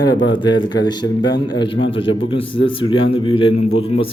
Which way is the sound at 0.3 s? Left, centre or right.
Centre.